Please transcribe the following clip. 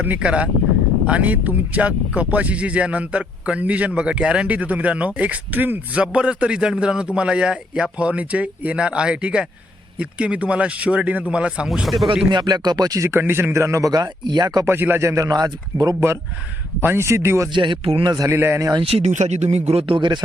करा आणि तुमच्या कपाशीची ज्या नंतर कंडिशन बघा. गॅरंटी देतो मित्रांनो, एक्स्ट्रीम जबरदस्त रिझल्ट मित्रांनो तुम्हाला या या फवारणीचे येणार आहे. ठीक आहे, इतके मी तुम्हाला शुअरिटीने तुम्हाला सांगू शकतो. बघा तुम्ही आपल्या कपाशीची कंडिशन मित्रांनो बघा. या कपाशीला ज्या मित्रांनो आज बरोबर 80 दिवस जे आहे पूर्ण झालेले आहे आणि 80 दिवसाची तुम्ही ग्रोथ वगैरे.